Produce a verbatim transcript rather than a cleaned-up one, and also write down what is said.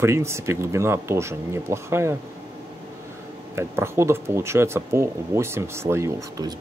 Принципе, глубина тоже неплохая. пять проходов получается по восемь слоев. То есть